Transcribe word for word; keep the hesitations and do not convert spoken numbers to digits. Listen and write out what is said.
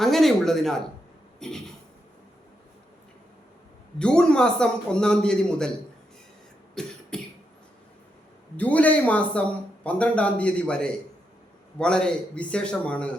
അങ്ങനെയുള്ളതിനാൽ June മാസം ഒന്നാം തീയതി മുതൽ ജൂലൈ മാസം പന്ത്രണ്ടാം തീയതി വരെ വളരെ വിശേഷമാണ്.